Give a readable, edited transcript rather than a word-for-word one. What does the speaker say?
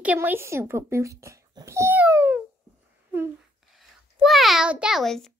Get my super boost. Pew! Wow, that was